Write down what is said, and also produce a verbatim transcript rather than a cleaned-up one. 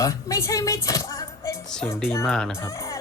ไม่ใช่ไม่ใช่ เสียงดีมากนะครับ